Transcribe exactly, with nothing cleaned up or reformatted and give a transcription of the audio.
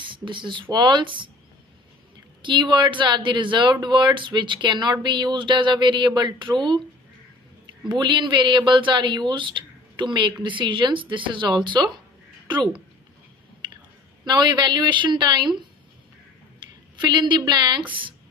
This is false. Keywords are the reserved words which cannot be used as a variable. True. Boolean variables are used to make decisions. This is also true. Now evaluation time. Fill in the blanks.